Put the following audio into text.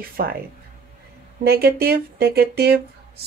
5. Negative, negative,